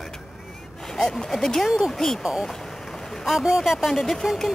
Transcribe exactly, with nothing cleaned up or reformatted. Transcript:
Uh, the jungle people are brought up under different conditions.